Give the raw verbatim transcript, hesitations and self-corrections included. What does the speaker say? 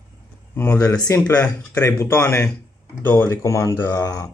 Modele simple, trei butoane, două de comandă a.